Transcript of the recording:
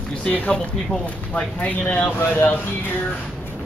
You see a couple people like hanging out right out here.